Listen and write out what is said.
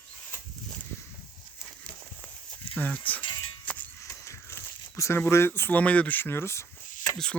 Evet. Bu sene burayı sulamayı da düşünüyoruz. Bir